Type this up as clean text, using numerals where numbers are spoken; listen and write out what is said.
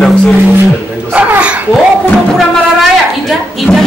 Oh, kunokura marara aya. Ita, ita.